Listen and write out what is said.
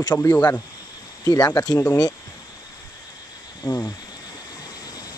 ชมวิวกัน ที่แหลมกระทิงตรงนี้